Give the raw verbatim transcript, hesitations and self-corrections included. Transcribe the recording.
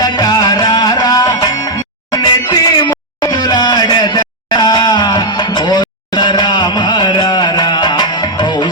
కారారా నెత్తి ముద్దులాడెదా ఓ రామరారా.